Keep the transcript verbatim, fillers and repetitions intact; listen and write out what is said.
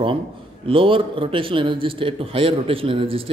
From lower rotational energy state to higher rotational energy state.